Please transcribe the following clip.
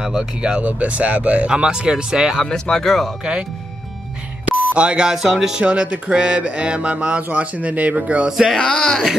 I low-key got a little bit sad, but I'm not scared to say it. I miss my girl, okay? All right guys, so I'm just chilling at the crib and my mom's watching the neighbor girl. Say hi!